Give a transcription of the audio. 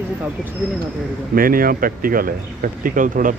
था, कुछ भी नहीं था। मेन यहाँ प्रैक्टिकल है, प्रैक्टिकल थोड़ा।